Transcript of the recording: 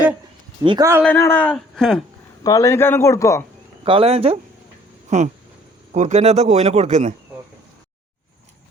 നീ കള്ളനാടാ. കള്ളനിക്കാനും കൊടുക്കോ? കള്ളനെ വെച്ചാൽ കുറുക്കന്റെ അകത്ത കോയിനെ കൊടുക്കുന്നത്.